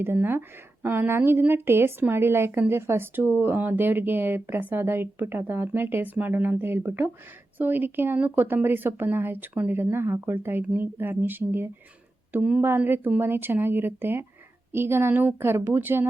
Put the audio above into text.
ನಾನು ಇದನ್ನು ಟೇಸ್ಟ್ ಮಾಡಿಲ್ಲ, ಯಾಕಂದರೆ ಫಸ್ಟು ದೇವರಿಗೆ ಪ್ರಸಾದ ಇಟ್ಬಿಟ್ಟು ಅದಾದಮೇಲೆ ಟೇಸ್ಟ್ ಮಾಡೋಣ ಅಂತ ಹೇಳ್ಬಿಟ್ಟು. ಸೊ ಇದಕ್ಕೆ ನಾನು ಕೊತ್ತಂಬರಿ ಸೊಪ್ಪನ್ನು ಹೆಚ್ಕೊಂಡಿರೋದನ್ನ ಹಾಕ್ಕೊಳ್ತಾ ಇದ್ದೀನಿ ಗಾರ್ನಿಷಿಂಗ್ಗೆ. ತುಂಬ ಅಂದರೆ ತುಂಬಾ ಚೆನ್ನಾಗಿರುತ್ತೆ. ಈಗ ನಾನು ಕರ್ಬೂಜನ.